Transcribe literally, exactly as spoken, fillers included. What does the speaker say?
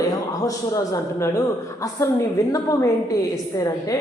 అహష్వేరోషు అంటున్నాడు, అసలు నీ విన్నపం ఏంటి ఎస్తేర్ అంటే.